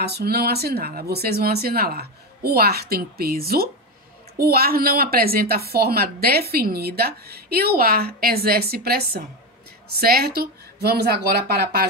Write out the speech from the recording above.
Não assinala. Vocês vão assinalar. O ar tem peso, o ar não apresenta forma definida e o ar exerce pressão, certo? Vamos agora para a página.